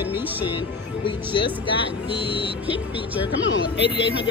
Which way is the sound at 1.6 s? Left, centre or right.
Centre.